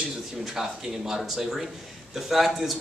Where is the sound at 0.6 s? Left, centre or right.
Centre.